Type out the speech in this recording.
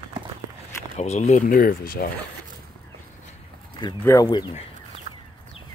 I was a little nervous, y'all. Just bear with me.